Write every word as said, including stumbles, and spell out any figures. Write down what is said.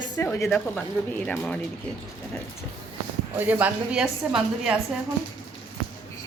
আসছে, ওই যে দেখো বান্ধবী, এরা আমার এদিকে দেখা যাচ্ছে, ওই যে বান্ধবী আসছে, বান্ধবী আসে এখন।